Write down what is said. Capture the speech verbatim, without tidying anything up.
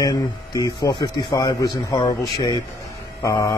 The four fifty-five was in horrible shape. Uh,